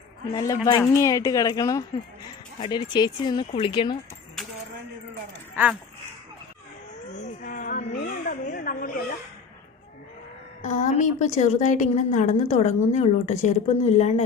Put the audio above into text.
നല്ല ഭംഗിയായിട്ട് കിടക്കണം. അവിടെ ഒരു ചേച്ചി നിന്ന് കുളിക്കണം. ആമി ഇപ്പോൾ ചെറുതായിട്ട് ഇങ്ങനെ നടന്ന് തുടങ്ങുന്നേ ഉള്ളൂ കേട്ടോ. ചെരുപ്പൊന്നും ഇല്ലാണ്ട്.